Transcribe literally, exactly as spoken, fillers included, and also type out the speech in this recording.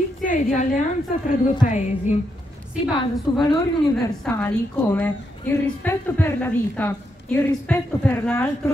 E di alleanza tra due paesi. Si basa su valori universali come il rispetto per la vita, il rispetto per l'altro.